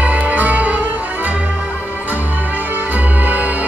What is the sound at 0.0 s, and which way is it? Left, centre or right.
Music, right.